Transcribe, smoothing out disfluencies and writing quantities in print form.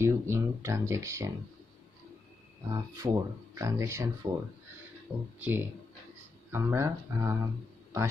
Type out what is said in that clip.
Due in transaction 4, transaction 4। Okay, আমরা।